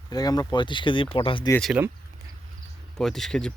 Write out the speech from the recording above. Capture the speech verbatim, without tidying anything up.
এটাকে আমরা পঁয়ত্রিশ কেজি পটাশ দিয়েছিলাম, পঁয়ত্রিশ কেজি।